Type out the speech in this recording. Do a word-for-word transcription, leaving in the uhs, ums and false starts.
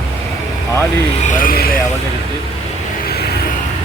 ஆதி வறுமையிலே அவதரித்து.